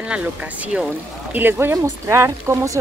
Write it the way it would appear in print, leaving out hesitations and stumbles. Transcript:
En la locación y les voy a mostrar cómo se